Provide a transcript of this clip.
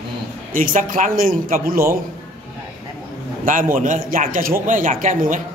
อีกสักครั้งหนึ่งกับบุญหลง ได้หมดนะอยากจะชกไหมอยากแก้มือไหม?